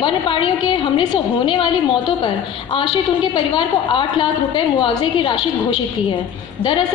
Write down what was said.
वन्य प्राणियों के हमले से होने वाली मौतों पर आश्रित उनके परिवार को 8 लाख रुपए मुआवजे की राशि घोषित की है। दरअसल।